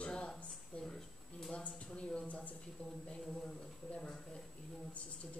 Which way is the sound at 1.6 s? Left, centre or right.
Left.